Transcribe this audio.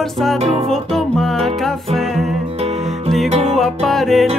Forçado, vou tomar café. Ligo o aparelho.